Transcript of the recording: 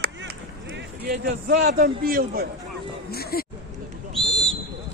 Федя задом бил бы.